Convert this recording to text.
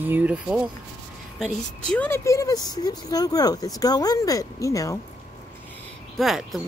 Beautiful. But he's doing a bit of a slow growth. It's going, but you know. But the